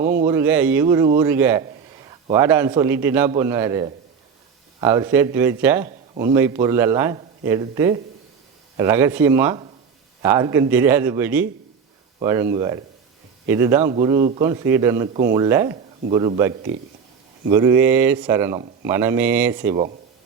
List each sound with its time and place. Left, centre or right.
0.0 s a sound: centre
0.3 s speech: centre
17.5 s speech: centre